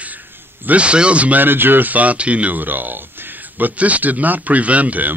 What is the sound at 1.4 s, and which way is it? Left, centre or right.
Speech, right.